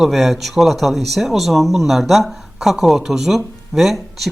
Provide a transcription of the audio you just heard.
Veya çikolatalı ise o zaman bunlar da kakao tozu ve